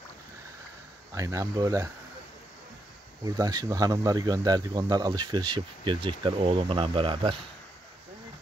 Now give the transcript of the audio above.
Aynen böyle. Buradan şimdi hanımları gönderdik. Onlar alışveriş yapıp gelecekler oğlumla beraber.